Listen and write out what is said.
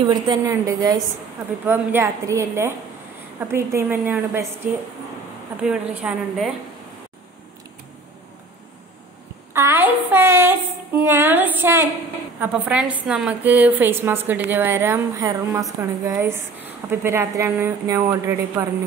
ഇവിടെ തന്നെ ഉണ്ട് ഗൈസ്. അപ്പോൾ ഇപ്പം രാത്രിയല്ലേ, അപ്പോൾ ഈ ടൈം തന്നെയാണ് ബെസ്റ്റ്. അപ്പോൾ ഇവിടെ റിഷാനുണ്ട്. ഹായ് ഫ്രണ്ട്സ്, ഞാൻ റിഷാൻ. അപ്പോൾ ഫ്രണ്ട്സ്, നമുക്ക് ഫേസ് മാസ്ക് ഇട്ടിട്ട് വരാം. ഹെയർ മാസ്ക് ആണ് ഗൈസ്. അപ്പോൾ ഇപ്പോൾ രാത്രിയാണ്, ഞാൻ ഓൾറെഡി പറഞ്ഞു.